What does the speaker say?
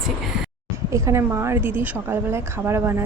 এখানে মা আর দিদি সকালবেলায় খাবার বানাচ্ছে।